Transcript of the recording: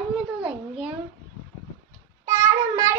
में तो जाएंगे हम। તારે મારી.